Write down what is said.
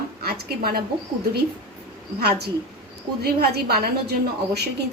আজকে বানাবো কুদরি ভাজি। কুদরি ভাজি বানানোর জন্য অবশ্যই কিন্তু